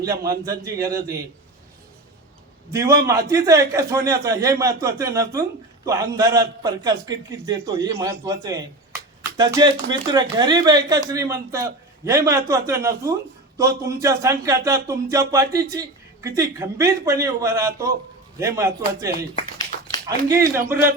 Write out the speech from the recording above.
चांगल्या माणसांची गरज आहे. दिवा मातीचा आहे का सोन्याचा हे महत्वाचं नसून तो अंधारात प्रकाश किती देतो हे महत्वाचं आहे. तसेच मित्र गरीब आहे का श्रीमंत हे महत्वाचं नसून तो तुमच्या संकटात तुमच्या पाठीशी किती खंबीरपणे उभा राहतो हे महत्वाचे आहे. अंगी नम्रता.